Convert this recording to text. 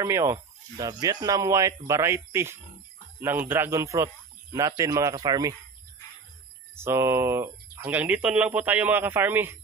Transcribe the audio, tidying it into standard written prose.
Oh, the Vietnam White variety ng dragon fruit natin, mga ka-farmy. So, hanggang dito na lang po tayo, mga ka-farmy.